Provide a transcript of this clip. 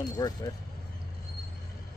To work with.